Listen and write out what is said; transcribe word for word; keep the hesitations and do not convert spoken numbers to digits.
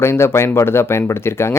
குறைந்த பயன்பாடு தான் பயன்படுத்தியிருக்காங்க.